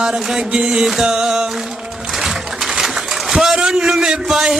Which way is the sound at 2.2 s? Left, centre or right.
Centre.